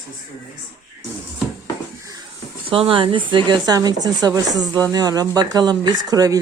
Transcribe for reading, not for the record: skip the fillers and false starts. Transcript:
Son halini size göstermek için sabırsızlanıyorum. Bakalım biz kurabildik.